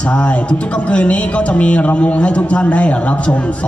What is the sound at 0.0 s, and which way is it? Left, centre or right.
A man's voice, left.